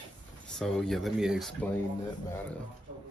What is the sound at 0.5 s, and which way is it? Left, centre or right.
Speech, centre.